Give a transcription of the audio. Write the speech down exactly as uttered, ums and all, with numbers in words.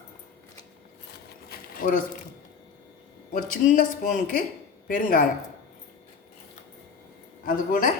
ஒரு ஒரு சின்ன ஸ்பூனுக்கு பெருங்காயம், அது கூட.